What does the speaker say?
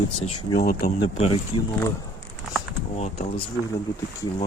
Чи нього там не перекинули. От, але з вигляду такий.